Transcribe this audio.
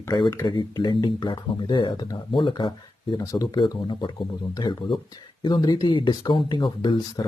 Private credit lending platform ಇದೆ, ಅದನ್ನು ಮೂಲಕ ಇದನ್ನು ಸದುಪಯೋಗವನ್ನು ಪಡ್ಕೊಬೋದು ಅಂತ ಹೇಳ್ಬೋದು. ಇದೊಂದು ರೀತಿ discounting of bills ಥರ.